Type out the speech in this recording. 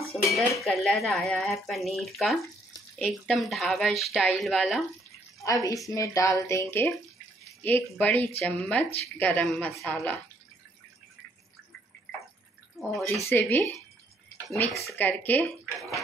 सुंदर कलर आया है पनीर का, एकदम ढाबा स्टाइल वाला। अब इसमें डाल देंगे एक बड़ी चम्मच गरम मसाला और इसे भी मिक्स करके।